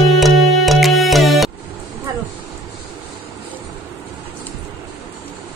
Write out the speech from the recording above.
धरो।